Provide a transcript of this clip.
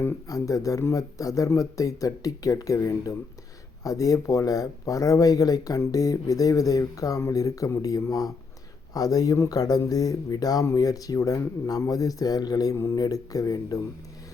அந்த அதர்மத்தை தட்டி கேட்க வேண்டும். அதே போல பறவைகளைக் கண்டு விதை விதைக்காமல் இருக்க முடியுமா? அதையும் கடந்து விடாமுயற்சியுடன் நமது செயல்களை முன்னெடுக்க வேண்டும்.